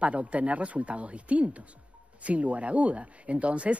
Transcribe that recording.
Para obtener resultados distintos, sin lugar a duda. Entonces,